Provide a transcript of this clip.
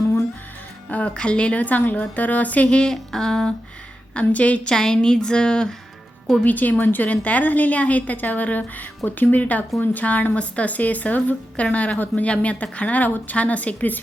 बनवून खाल्लेलं चांगलं. तर असे हे आमचे चायनीज कोबीचे मंचुरियन तयार झालेले आहेत. त्याच्यावर कोथिंबीर टाकून छान मस्त असे सर्व करणार आहोत. म्हणजे आम्ही आता खाणार आहोत छान असे क्रिस्पी.